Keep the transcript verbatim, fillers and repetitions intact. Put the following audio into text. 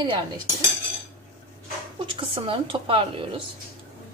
Yerleştirip uç kısımlarını toparlıyoruz.